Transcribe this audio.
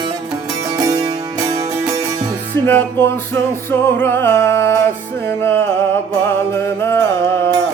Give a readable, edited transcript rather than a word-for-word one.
Sinek konsun sofrasına balına.